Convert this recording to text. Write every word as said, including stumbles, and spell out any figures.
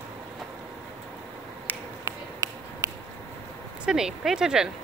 Sydney, pay attention.